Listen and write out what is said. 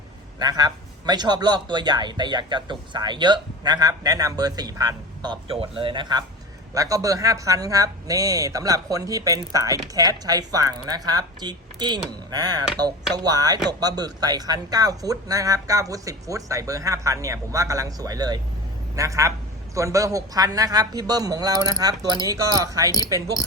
นะครับ ไม่ชอบรอกตัวใหญ่แต่อยากจะจุกสายเยอะนะครับ แนะนำเบอร์ 4,000 ตอบโจทย์เลยนะครับ แล้วก็เบอร์ 5,000 ครับ นี่สำหรับคนที่เป็นสาย cast ชายฝั่งนะครับ jigging นะตกสวายตกปลาบึกใส่คัน 9 ฟุตนะครับ 9 ฟุต 10 ฟุตใส่เบอร์ 5,000 เนี่ยผมว่ากำลังสวยเลย นะครับ ส่วนเบอร์ 6,000 นะครับ พี่เบิ้มของเรานะครับ ตัวนี้ก็ใครที่เป็นพวก